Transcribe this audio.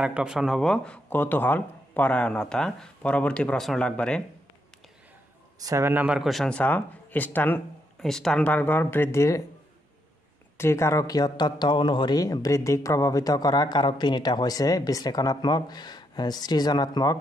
Correct option হ'ব কৌতূহল পৰায়ণতা। পৰৱৰ্তী প্ৰশ্নলৈ আগবাঢ়ে। 7 নম্বৰ কুৱেশ্যন চাওঁ। ষ্টাৰ্ণবাৰ্গৰ বৃদ্ধিৰ ত্ৰিকাৰকীয় তত্ত্ব অনুসৰি বৃদ্ধিক প্ৰভাৱিত কৰা কাৰক তিনিটা হৈছে বিশ্লেষণাত্মক, সৃজনাত্মক।